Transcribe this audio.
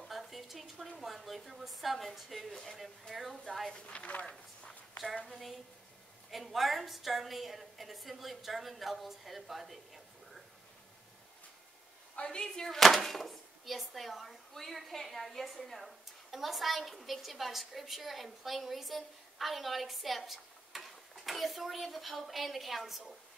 Of 1521, Luther was summoned to an imperial diet in Worms, Germany, an assembly of German nobles headed by the emperor. Are these your writings? Yes, they are. Will you recant now, yes or no? Unless I am convicted by Scripture and plain reason, I do not accept the authority of the Pope and the Council.